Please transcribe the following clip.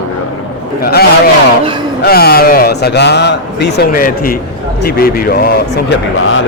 အဲ့ဒါတော့စကားပြီးဆုံးတဲ့အထိကြည့်ပေးပြီးတော့ဆုံးဖြတ်ပေးပါ။